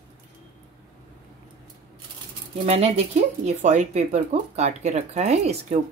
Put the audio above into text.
ये मैंने देखिए ये फॉइल पेपर को काट के रखा है, इसके ऊपर।